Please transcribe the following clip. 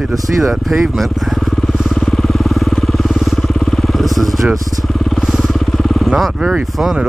To see that pavement. This is just not very fun at